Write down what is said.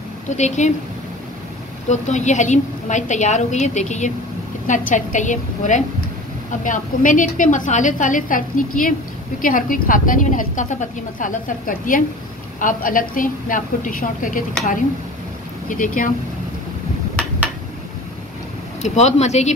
तो देखें दोस्तों, ये हलीम हमारी तैयार हो गई है। देखिए ये कितना अच्छा इसका ये हो रहा है। अब मैं आपको, मैंने इसमें मसाले साले सर्व नहीं किए क्योंकि हर कोई खाता नहीं, मैंने हल्का सा बस ये मसाला सर्व कर दिया है। आप अलग से, मैं आपको डिश आउट करके दिखा रही हूँ। ये देखें आप, ये बहुत मज़े की।